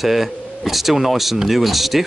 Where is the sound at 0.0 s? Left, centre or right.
Centre.